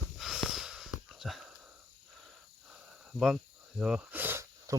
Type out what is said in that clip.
자, 한번.